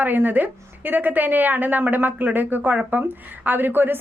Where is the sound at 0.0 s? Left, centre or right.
Right.